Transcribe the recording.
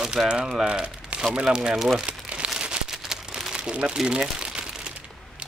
Giá là 65.000 luôn. Cũng lắp pin nhé.